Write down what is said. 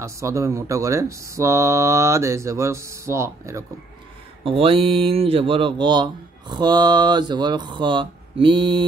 আর সদ হবে মোটা করে, সদ জবর স, এরকম। গইন জবর গ, খ জবর খ, মি।